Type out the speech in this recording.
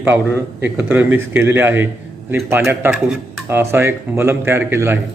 Powder एकत्र mix केलेले आहे आणि पाण्यात टाकून असा एक मलम तयार केलेला आहे.